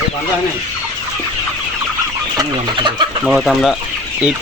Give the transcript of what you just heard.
মূলত আমরা এই।